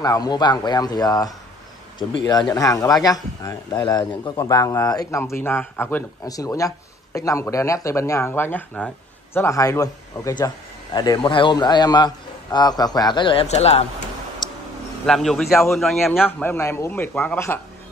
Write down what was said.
Nào mua vàng của em thì chuẩn bị nhận hàng các bác nhá. Đấy, đây là những cái con vang X5 Vina, à quên, em xin lỗi nhá, X5 của Denet Tây Ban Nha các bác nhá. Đấy, rất là hay luôn, ok chưa? Đấy, để một hai hôm nữa em khỏe khỏe cái rồi em sẽ làm nhiều video hơn cho anh em nhá. Mấy hôm nay em ốm mệt quá các bác ạ.